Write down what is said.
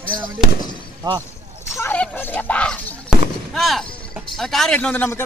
அந்த கார் எடுத்து வந்து நமக்கு.